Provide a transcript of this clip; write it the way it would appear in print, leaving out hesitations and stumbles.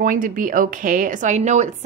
Going to be okay. So I know it